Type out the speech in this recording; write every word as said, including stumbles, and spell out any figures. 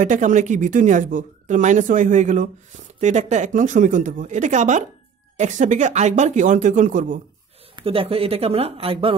এটাকে আমরা কি ভিতরে নিয়ে আসবো, তাহলে মাইনাস ওয়াই হয়ে গেল। তো এটা একটা এক নং সমীকরণ দেবো। এটাকে আবার এক্স সাপেক্ষে আরেকবার কি অন্তরীকরণ করব। তো দেখো, এটাকে আমরা আরেকবার।